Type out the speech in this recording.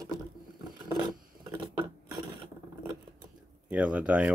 The other day